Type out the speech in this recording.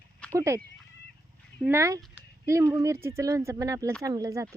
कुठे आहेत? नाही, लिंबू मिरचीचं लोणचं पण आपलं चांगलं जातं.